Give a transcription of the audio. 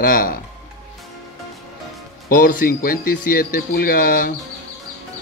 Por 57 pulgadas.